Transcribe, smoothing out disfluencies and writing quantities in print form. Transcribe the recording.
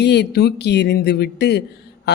தூக்கி எறிந்துவிட்டு.